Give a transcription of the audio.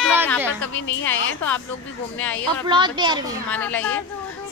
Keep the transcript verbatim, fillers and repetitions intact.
यहाँ पर कभी नहीं आए हैं तो आप लोग भी घूमने आइए और अपने बच्चों को घुमाने लाइए।